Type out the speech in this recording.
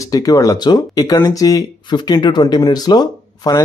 సిటీకి వెళ్ళొచ్చు. ఇక్కడ నుంచి 15 to 20 minutes లో ఫైనాన్షియల్.